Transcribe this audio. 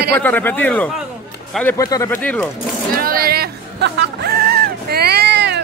¿Dispuesto a repetirlo? ¿Estás dispuesto a repetirlo? Quiero ver.